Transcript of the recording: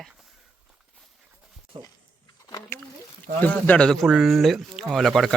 ഇതാണ്, ഇത് ഫുള്ള് ഓലപ്പടക്ക.